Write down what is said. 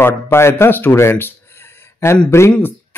By the students and bring.